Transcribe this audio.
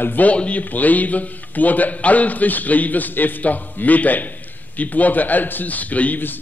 Alvorlige breve burde aldrig skrives efter middag. De burde altid skrives.